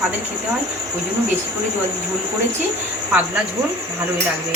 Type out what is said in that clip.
তাদের খেতে হয়, ওই জন্য বেশি করে ঝোল করেছি, পাতলা ঝোল ভালোই লাগবে।